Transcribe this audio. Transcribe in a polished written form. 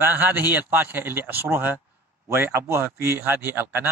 فهذه هي الفاكهة اللي عصروها ويعبوها في هذه القناة.